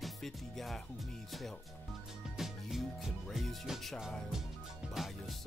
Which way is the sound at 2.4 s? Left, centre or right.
Centre.